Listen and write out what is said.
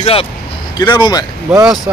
साहब किधर हूँ मैं? बस।